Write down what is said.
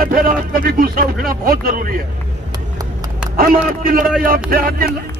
फिर आपका भी गुस्सा उठना बहुत जरूरी है। हम आपकी लड़ाई आपसे आगे।